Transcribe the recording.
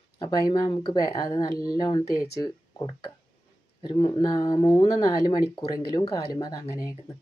അപ്പോൾ അതിന്മേൽ നമുക്ക് അത് നല്ലോണം തേച്ച് കൊടുക്കുക. ഒരു 3-4 മണിക്കൂറെങ്കിലും കാലുമ്മ അതങ്ങനെ.